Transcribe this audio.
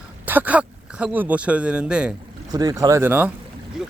탁학 하고 멈춰야 되는데 구데기 갈아야 되나? 이거.